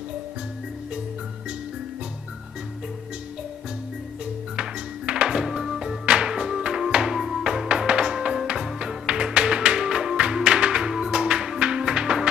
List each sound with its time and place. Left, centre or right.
4.6 s music: right
5.4 s music: centre
6.0 s music: right
7.2 s music: centre
7.4 s music: right